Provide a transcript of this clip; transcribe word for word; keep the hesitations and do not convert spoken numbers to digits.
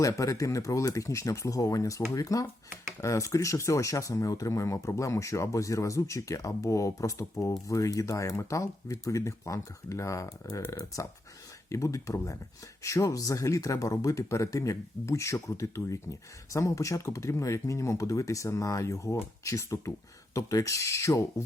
Але перед тим не провели технічне обслуговування свого вікна, е, скоріше всього, з часом ми отримуємо проблему, що або зірве зубчики, або просто повиїдає метал в відповідних планках для е, ЦАП. І будуть проблеми. Що взагалі треба робити перед тим, як будь-що крутити у вікні? З самого початку потрібно як мінімум подивитися на його чистоту. Тобто, якщо